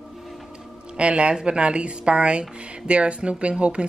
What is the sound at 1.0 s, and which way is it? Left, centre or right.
Speech, right.